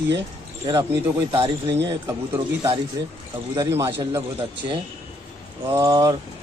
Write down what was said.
है। फिर अपनी तो कोई तारीफ़ नहीं है, कबूतरों की तारीफ़ है। कबूतर ही माशाल्लाह बहुत अच्छे हैं। और।